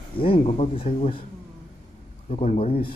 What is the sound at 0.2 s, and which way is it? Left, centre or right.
Speech, left.